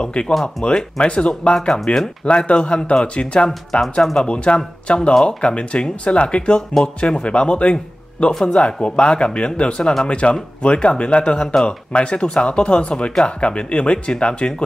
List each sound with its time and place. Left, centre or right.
0.0 s speech: left
1.5 s speech: centre
2.2 s speech: left